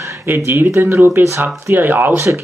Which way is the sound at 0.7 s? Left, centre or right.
Right.